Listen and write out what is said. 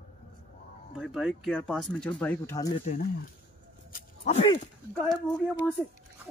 भाई बाइक के यार पास में चल, बाइक उठा लेते हैं ना यार। अभी गायब हो गया वहां से।